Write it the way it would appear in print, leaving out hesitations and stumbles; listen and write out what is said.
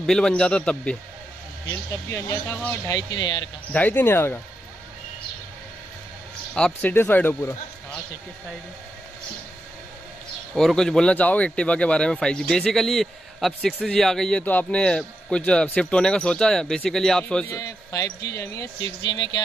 Bill बन जाता तब भी? बिल तब भी बन जाता होगा और 2,500-3 हज़ार का। 2,500-3 हज़ार का। आप सेटिस्फाइड हो पूरा? हाँ, सेटिस्फाइड हूँ। और कुछ बोलना चाहोगे एक्टिवा के बारे में? 5G basically अब 6G आ गई है तो आपने कुछ शिफ्ट होने का सोचा है? बेसिकली आप सोच 5G जमी है, 6G में क्या।